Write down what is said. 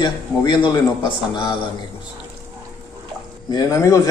Moviéndole no pasa nada, amigos. Miren, amigos, ya.